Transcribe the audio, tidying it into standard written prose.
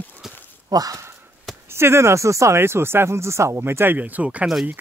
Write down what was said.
哇！现在呢是上来一处山峰之上，我们在远处看到一